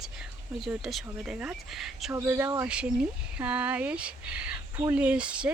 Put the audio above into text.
ওই যে ওইটা সবেদা গাছ, সবেদাও আসেনি, ফুল এসছে।